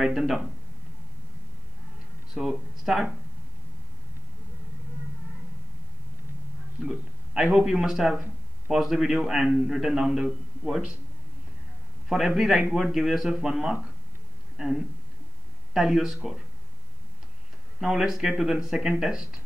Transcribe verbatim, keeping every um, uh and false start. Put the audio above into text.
Write them down. So start. Good. I hope you must have paused the video and written down the words. For every right word, give yourself one mark and tally your score. Now let's get to the second test.